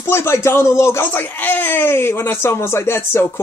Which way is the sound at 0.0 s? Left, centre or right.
Left.